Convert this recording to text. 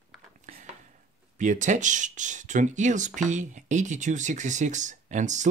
Be attached to an ESP8266 and still